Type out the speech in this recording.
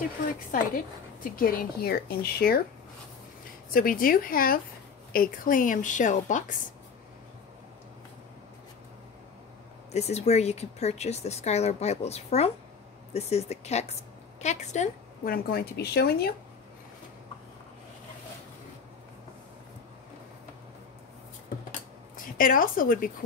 Super excited to get in here and share. So we do have a clamshell box. This is where you can purchase the Schuyler Bibles from. This is the Caxton, what I'm going to be showing you. It also would be cool.